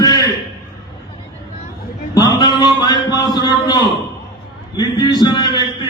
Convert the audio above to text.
బందర్లో బైపాస్ రోడ్లో నితీష్ అనే వ్యక్తి.